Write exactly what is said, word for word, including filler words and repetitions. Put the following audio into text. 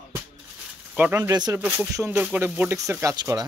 Cotton ড্রেসের উপর খুব সুন্দর করে বুটিক্সের কাজ করা।